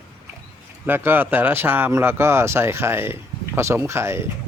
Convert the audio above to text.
แล้วก็แต่ละชามเราก็ใส่ไข่ผสมไข่